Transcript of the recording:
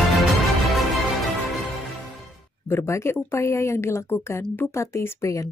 Berbagai upaya yang dilakukan Bupati Sebayan.